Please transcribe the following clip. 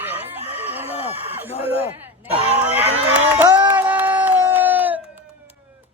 No.